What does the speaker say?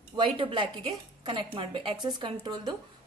White ಬ್ಲ್ಯಾಕಿಗೆ connect ಮಾಡಬೇಕು. Access ಕಂಟ್ರೋಲ್ದು.